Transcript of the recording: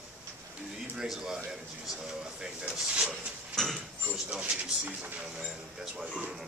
He brings a lot of energy, so I think that's what Coach Dunphy sees in him, and that's why he put him on.